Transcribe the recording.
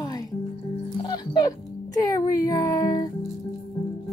There we are.